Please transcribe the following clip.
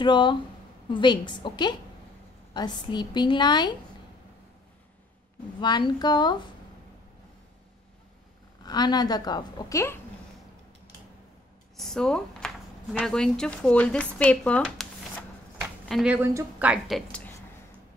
Draw wings. Okay, a sleeping line, one curve, another curve. Okay, so we are going to fold this paper and we are going to cut it.